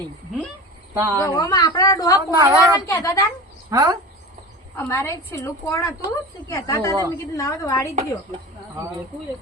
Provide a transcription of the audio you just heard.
તાણ. ગવામાં આપણા ડોહા પોણ વાળાને કહેતા હતા ને? હા. અમારે એક છેલ્લું પોણ હતું તે કહેતા હતા, તે મેં કીધું ના હોય તો વાળી જ દ્યો. હા.